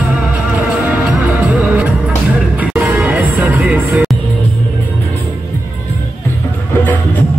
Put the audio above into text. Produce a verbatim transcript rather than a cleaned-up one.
धरती ऐसा देश।